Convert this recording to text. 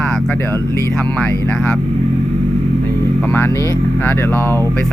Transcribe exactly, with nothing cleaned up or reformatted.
ก็เดี๋ยวรีทำใหม่นะครับ นี่ประมาณนี้นะเดี๋ยวเราไป